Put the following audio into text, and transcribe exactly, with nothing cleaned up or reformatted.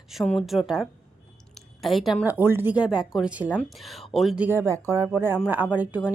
সমুদ্রটা। এইটা আমরা ওল্ড দীঘায় ব্যাক করেছিলাম। ওল্ড দীঘায় ব্যাক করার পরে আমরা আবার একটুখানি।